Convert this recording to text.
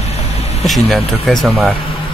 És innentől kezdve már.